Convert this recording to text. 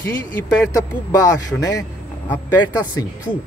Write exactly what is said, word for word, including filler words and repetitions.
Aqui e aperta por baixo, né? Aperta assim, fu.